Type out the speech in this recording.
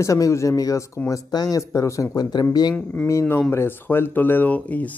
Mis amigos y amigas, ¿cómo están? Espero se encuentren bien. Mi nombre es Joel Toledo y